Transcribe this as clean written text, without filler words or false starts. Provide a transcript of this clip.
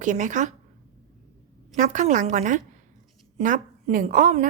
เคไหมคะ นับข้างหลังก่อนนะ นับ1อ้อมนะ